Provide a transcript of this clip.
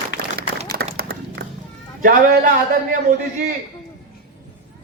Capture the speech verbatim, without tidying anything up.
ज्या वेळेला आदरणीय मोदीजी.